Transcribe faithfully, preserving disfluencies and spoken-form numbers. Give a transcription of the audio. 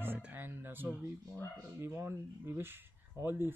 And uh, so we want, we want, we wish all the.